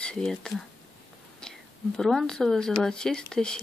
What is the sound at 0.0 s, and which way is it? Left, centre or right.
Speech, centre.